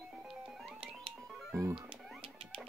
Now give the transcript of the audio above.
Ooh.